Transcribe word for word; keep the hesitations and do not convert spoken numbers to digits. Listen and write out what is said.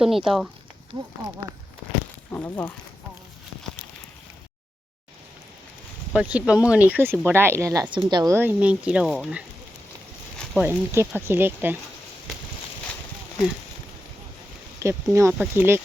ตัวนี้ต่อ ออกอ่ะ ออกแล้วบ่ ข่อยคิดว่ามือนี้คือสิบ่ได้เลยล่ะซุมเจ้าเอ้ยแมงจีโดนะ ปล่อยมันเก็บผักขี้เหล็กได้ นะ เก็บยอดผักขี้เหล็ก